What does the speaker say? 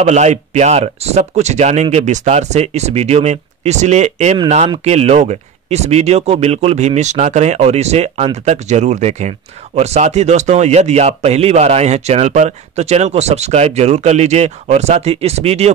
Life, प्यार, सब कुछ जानेंगे विस्तार से इस वीडियो में। इसलिए एम नाम के लोग इस वीडियो को बिल्कुल भी मिस ना करें और इसे अंत तक जरूर देखें। और साथ ही दोस्तों, यदि आप पहली बार आए हैं चैनल पर तो चैनल को सब्सक्राइब जरूर कर लीजिए और साथ ही इस वीडियो।